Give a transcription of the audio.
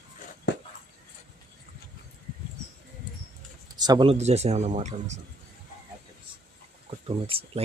సభను ఉద్దేశించి ఏమన్నా మాట్లాడండి సార్, ఒక 2 మినిట్స్.